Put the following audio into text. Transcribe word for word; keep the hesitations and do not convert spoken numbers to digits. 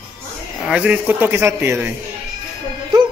Azrin kotor ke sate tu ni. Tu.